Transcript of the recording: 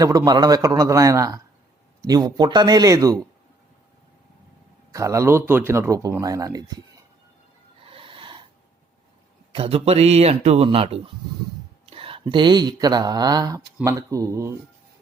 మరణం ఎక్కడున్నది నాయన? నీవు పుట్టనే లేదు, కలలో తోచిన రూపము నాయన నిధి. తదుపరి అంటూ ఉన్నాడు. అంటే ఇక్కడ మనకు